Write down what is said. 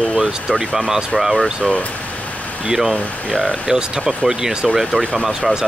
Was 35 miles per hour, so you don't, yeah, it was top of 4 gear and still at 35 miles per hour. So